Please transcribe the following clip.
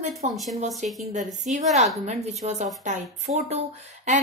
With function was taking the receiver argument, which was of type photo, and